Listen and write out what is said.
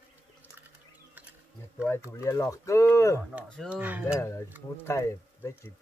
Nhà tôi chủ liền lọt cơ. Nọ sư. Đây là phút thay, đây chỉ.